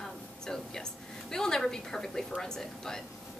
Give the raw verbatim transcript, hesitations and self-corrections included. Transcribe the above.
Um, so yes, we will never be perfectly forensic, but.